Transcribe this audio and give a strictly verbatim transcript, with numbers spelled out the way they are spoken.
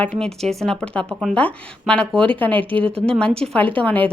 వాటి మీద చేసినప్పుడు తప్పకుండా మన కోరిక అనేది తీరుతుంది, మంచి ఫలితం అనేది.